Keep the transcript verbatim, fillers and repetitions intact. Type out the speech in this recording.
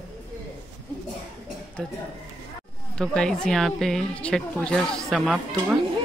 तो तो गाइस यहाँ पे छठ पूजा समाप्त हुआ।